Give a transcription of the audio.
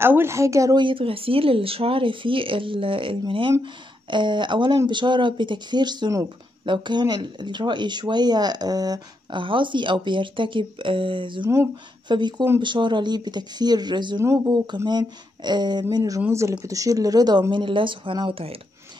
أول حاجة رؤية غسيل الشعر في المنام، أولا بشارة بتكثير ذنوب. لو كان الرائي شوية عاصي أو بيرتكب ذنوب، فبيكون بشارة ليه بتكثير ذنوبه، وكمان من الرموز اللي بتشير لرضا من الله سبحانه وتعالى.